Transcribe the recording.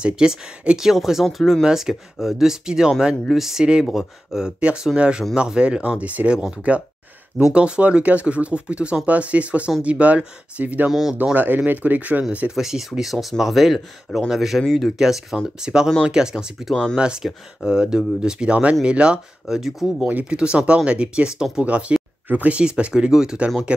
Cette pièce et qui représente le masque de Spider-Man, le célèbre personnage Marvel, un des célèbres en tout cas. Donc en soi, le casque, je le trouve plutôt sympa, c'est 70 balles, c'est évidemment dans la Helmet Collection, cette fois-ci sous licence Marvel. Alors on n'avait jamais eu de casque, enfin c'est pas vraiment un casque, hein, c'est plutôt un masque de Spider-Man, mais là, du coup, bon, il est plutôt sympa, on a des pièces tampographiées. Je précise parce que Lego est totalement capable.